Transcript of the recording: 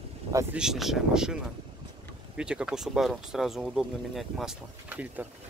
Отличнейшая машина. Видите, как у Subaru сразу удобно менять масло, фильтр.